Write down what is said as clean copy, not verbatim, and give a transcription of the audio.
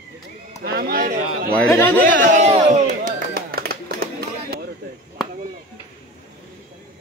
Wide.